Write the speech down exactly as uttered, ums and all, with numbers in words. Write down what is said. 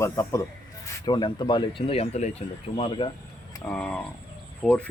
తప్పదు. చూడండి ఎంత బాగా లేచిందో, ఎంత లేచిందో. సుమారుగా ఫోర్.